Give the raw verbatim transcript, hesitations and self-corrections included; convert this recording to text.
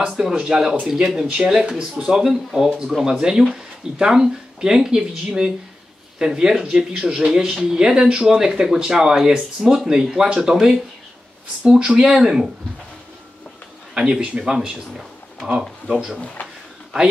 Rozdziale o tym jednym ciele Chrystusowym, o zgromadzeniu i tam pięknie widzimy ten wiersz, gdzie pisze, że jeśli jeden członek tego ciała jest smutny i płacze, to my współczujemy mu, a nie wyśmiewamy się z niego. O, dobrze mu. A